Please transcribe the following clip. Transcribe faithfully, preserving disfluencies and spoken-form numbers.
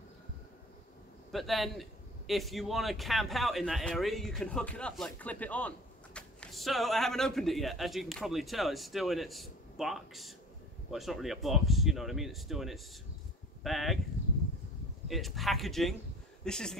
But then if you want to camp out in that area, you can hook it up, like clip it on. So I haven't opened it yet, as you can probably tell, it's still in its box. Well, it's not really a box, you know what I mean? It's still in its bag, its packaging. This is the